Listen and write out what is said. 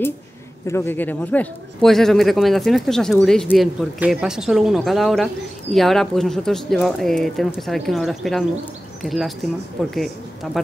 Es lo que queremos ver. Pues eso, mi recomendación es que os aseguréis bien, porque pasa solo uno cada hora y ahora pues nosotros tenemos que estar aquí una hora esperando, que es lástima, porque aparte